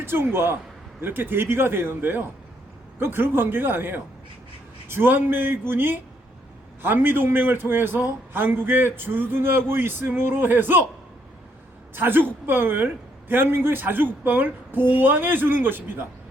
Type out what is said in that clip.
실종과 이렇게 대비가 되는데요. 그건 그런 관계가 아니에요. 주한미군이 한미동맹을 통해서 한국에 주둔하고 있음으로 해서 자주국방을, 대한민국의 자주국방을 보완해 주는 것입니다.